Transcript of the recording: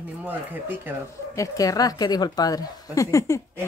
Ni modo que se pique, ¿verdad? Es que rasque, dijo el padre. Pues sí.